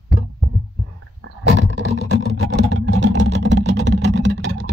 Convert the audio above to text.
(no speech)